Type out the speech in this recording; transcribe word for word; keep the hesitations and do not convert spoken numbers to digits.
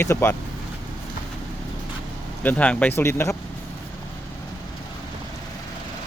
สปอร์ต เดินทางไปสุรินทร์นะครับ